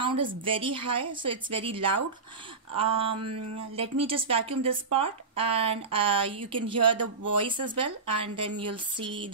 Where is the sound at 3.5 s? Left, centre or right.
Centre.